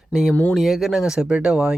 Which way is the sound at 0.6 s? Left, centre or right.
Centre.